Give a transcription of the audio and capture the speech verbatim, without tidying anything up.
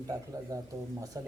टाकला जातो, मसाले.